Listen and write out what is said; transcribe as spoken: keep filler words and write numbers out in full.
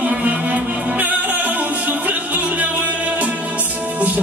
Meu sufletul meu.